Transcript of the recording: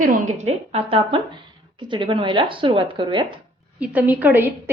फिरवून घेतले. आता आपण खिचडी बनवायला सुरुवात करूयात. इथं मी कढईत